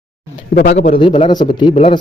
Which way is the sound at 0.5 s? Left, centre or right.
Left.